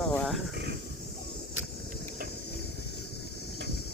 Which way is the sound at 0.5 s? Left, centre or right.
Right.